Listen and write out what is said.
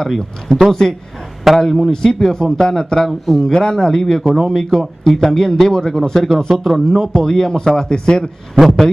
Entonces, para el municipio de Fontana trae un gran alivio económico y también debo reconocer que nosotros no podíamos abastecer los pedidos.